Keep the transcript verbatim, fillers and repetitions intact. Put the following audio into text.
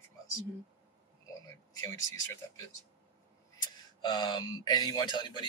From us. Mm-hmm. Well, I can't wait to see you start that biz. Um, anything you want to tell anybody?